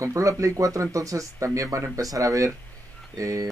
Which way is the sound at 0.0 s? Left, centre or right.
Right.